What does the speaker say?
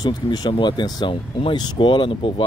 Assunto que me chamou a atenção, uma escola no povoado.